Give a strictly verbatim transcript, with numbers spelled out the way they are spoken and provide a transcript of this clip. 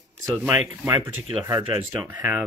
So my, my particular hard drives don't have